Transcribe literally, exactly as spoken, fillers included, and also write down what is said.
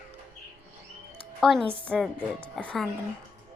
On istedir efendim.